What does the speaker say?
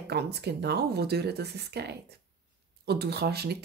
Ganz genau, wodurch das es geht. Und du kannst nicht